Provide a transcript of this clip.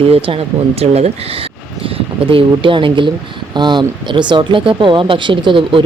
ചെയ്തിട്ടാണ് പോന്നിട്ടുള്ളത്. അപ്പോൾ ദേവൂട്ടിയാണെങ്കിലും റിസോർട്ടിലൊക്കെ പോവാം, പക്ഷേ എനിക്കത്.